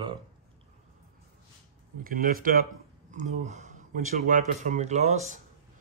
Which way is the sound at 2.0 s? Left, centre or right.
Right.